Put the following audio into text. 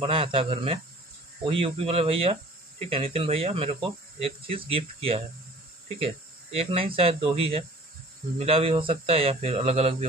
बनाया था घर में, वही यूपी वाले भैया, ठीक है, नितिन भैया मेरे को एक चीज़ गिफ्ट किया है, ठीक है। एक नहीं शायद दो ही है, मिला भी हो सकता है या फिर अलग अलग भी।